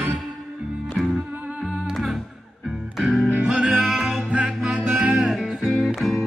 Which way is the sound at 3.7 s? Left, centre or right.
Centre.